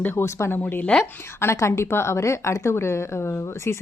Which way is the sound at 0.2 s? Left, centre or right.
Left.